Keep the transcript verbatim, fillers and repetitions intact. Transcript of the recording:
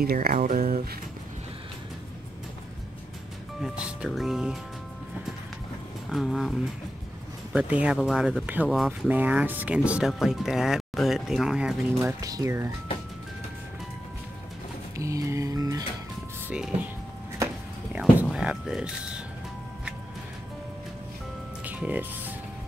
They're out of. That's three. Um, but they have a lot of the peel off mask and stuff like that, but they don't have any left here. And let's see. They also have this Kiss.